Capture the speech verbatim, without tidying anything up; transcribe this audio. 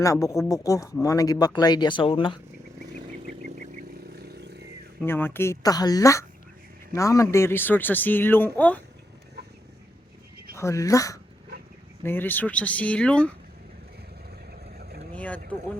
Na buko-buko mo nang gibaklay diya sa una. Nya makita, hala. Naman day resort sa Silong oh. Hala. May resort sa Silong. Niya doon.